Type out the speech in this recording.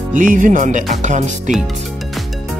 Living on the Akan state.